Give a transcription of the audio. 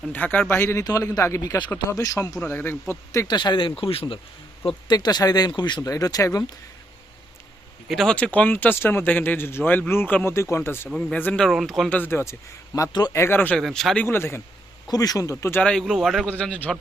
ঢাকার বাইরে নিতে হলে কিন্তু আগে বিকাশ করতে হবে সম্পূর্ণ। দেখেন দেখেন প্রত্যেকটা শাড়ি দেখেন খুবই সুন্দর, প্রত্যেকটা শাড়ি দেখেন খুবই সুন্দর। এটা হচ্ছে একদম, এটা হচ্ছে কন্ট্রাস্টের মধ্যে দেখেন, রয়্যাল ব্লুর মধ্যে কন্ট্রাস্ট এবং ম্যাজেন্ডার কন্ট্রাস্ট দেওয়া আছে। মাত্র 1100 টাকা। দেখেন শাড়িগুলো দেখেন খুবই সুন্দর। তো যারা এগুলো অর্ডার করতে চান ঝট।